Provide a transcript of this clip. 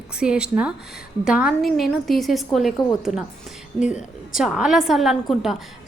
చేసిన దాన్ని నేను తీసేసుకోలేకపోతున్నా. చాలాసార్లు అనుకుంటా.